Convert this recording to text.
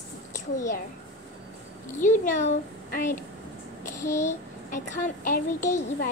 Clear. You know, I come every day if I.